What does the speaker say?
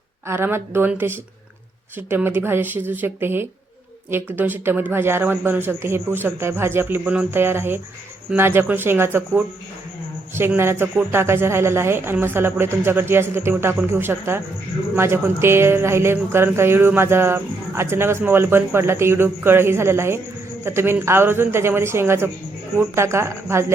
आरामात 2 ते शिट्ट्यामध्ये भाजी शिजू शकते. हे 1 ते 2 शिट्ट्यामध्ये भाजी आरामात बनवू शकते. हे बघू शकताय, भाजी आपली बनवून तयार आहे. माझ्याकडून शेंगाचा कूट, शेंगदाण्याचा कूट टाकायचा राहिलेला आहे आणि मसाला पुढे तुमच्याकडे जे असेल ते तुम्ही टाकून घेऊ शकता. माझ्याकडून ते राहिले, कारण का व्हिडिओ माझा अचानकच मोबाईल बंद पडला, ते व्हिडिओ कळही झालेला आहे. तर तुम्ही आवर्जून त्याच्यामध्ये शेंगाचं कूट टाका भाजल्या.